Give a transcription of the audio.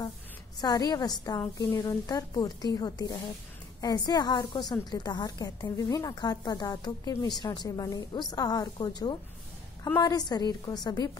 सारी अवस्थाओं की निरंतर पूर्ति होती रहे, ऐसे आहार को संतुलित आहार कहते हैं। विभिन्न खाद्य पदार्थों के मिश्रण से बने उस आहार को जो हमारे शरीर को सभी।